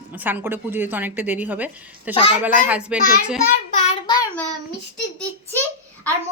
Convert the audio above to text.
স্নান করে পুজো দিতে অনেকটা দেরি হবে। তো সকালবেলায় হাজবেন্ড হচ্ছে বারবার বারবার মিষ্টি দিচ্ছি আর।